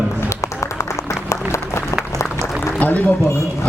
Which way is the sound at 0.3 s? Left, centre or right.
Left.